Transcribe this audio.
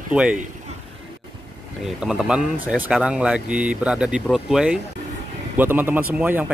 Broadway. Nih teman-teman, saya sekarang lagi berada di Broadway. Buat teman-teman semua yang